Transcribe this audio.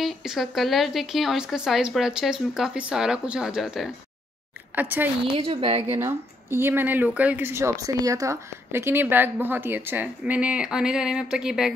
इसका कलर देखें और इसका साइज़ बड़ा अच्छा है, इसमें काफ़ी सारा कुछ आ जाता है। अच्छा, ये जो बैग है ना, ये मैंने लोकल किसी शॉप से लिया था, लेकिन ये बैग बहुत ही अच्छा है। मैंने आने जाने में अब तक ये बैग।